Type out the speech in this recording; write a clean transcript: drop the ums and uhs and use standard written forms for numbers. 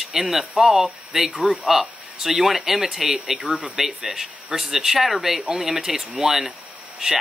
In the fall, they group up. So you want to imitate a group of bait fish versus a chatterbait only imitates one shad.